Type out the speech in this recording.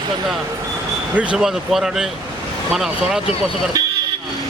British వాళ్ళు పోరాడి మన స్వరాజ్యం కోసం.